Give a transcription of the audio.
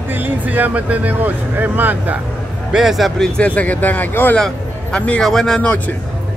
Tilín se llama este negocio, es Manta. Ve a esa princesa que están aquí. Hola, amiga, buenas noches.